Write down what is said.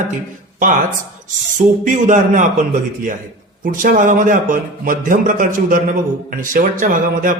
पाच सोपी उदाहरणं आपण बघितली आहेत. पुढच्या भागामध्ये आपण मध्यम प्रकारची उदाहरणं बघू आणि शेवटच्या भागामध्ये.